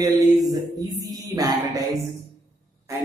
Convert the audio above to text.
Is easily magnetized.